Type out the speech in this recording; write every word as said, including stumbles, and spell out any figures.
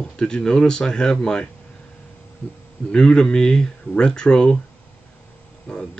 Did you notice I have my new to me retro uh,